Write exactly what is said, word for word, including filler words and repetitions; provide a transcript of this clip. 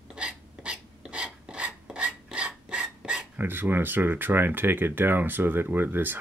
I just want to sort of try and take it down so that this